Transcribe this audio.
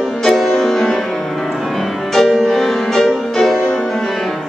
(no speech)